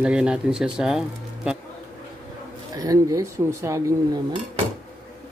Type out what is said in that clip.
Lagay natin siya sa... Ayan guys, yung saging naman.